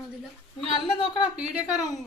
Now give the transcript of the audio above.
അല്ല നോക്കടാ, പീഡിയക്കാരൻ.